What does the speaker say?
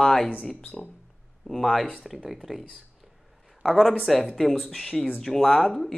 Mais y mais 33. Agora observe, temos x de um lado e